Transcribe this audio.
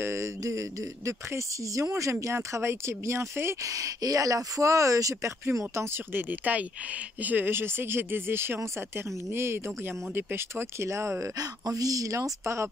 De précision, j'aime bien un travail qui est bien fait et à la fois je perds plus mon temps sur des détails. Je sais que j'ai des échéances à terminer et donc il y a mon dépêche-toi qui est là en vigilance par rapport.